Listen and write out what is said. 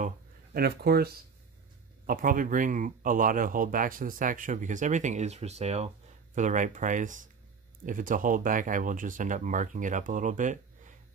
And of course, I'll probably bring a lot of holdbacks to the Sac Show because everything is for sale for the right price. If it's a holdback, I will just end up marking it up a little bit.